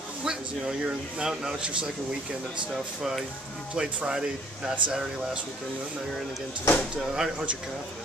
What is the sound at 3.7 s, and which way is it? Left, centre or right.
Speech, centre.